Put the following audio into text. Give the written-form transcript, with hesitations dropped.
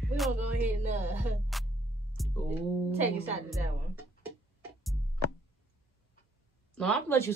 We're gonna go ahead and take a shot to that one. No, I'm gonna let you.